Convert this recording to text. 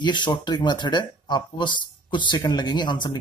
ये short trick method है, आपको बस कुछ सेकंड लगेंगे आंसर।